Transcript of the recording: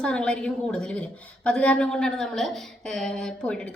സാധനങ്ങളായിരിക്കും കൂടുതൽ വരിക. അപ്പം അത് കാരണം കൊണ്ടാണ് നമ്മൾ പോയിട്ട്.